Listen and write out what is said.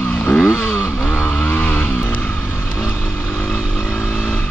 (no speech)